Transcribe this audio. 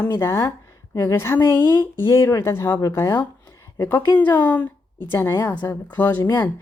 합니다. 여기를 3A, 2A로 일단 잡아볼까요? 여기 꺾인 점 있잖아요. 그래서 그어주면.